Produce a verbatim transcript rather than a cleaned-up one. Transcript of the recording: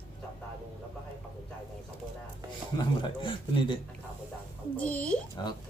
จับตาดูแล้วก็ให้ความสนใจในซัมเมอร์หน้าแน่นอน Nambah. Ini dek. นักข่าวคนดังคอนเฟิร์ม G. Oke.